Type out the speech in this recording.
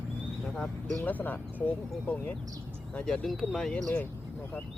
นะครับ ดึงลักษณะโค้งตรงๆอย่างนี้นะอย่าดึงขึ้นมาอย่างนี้เลยนะครับ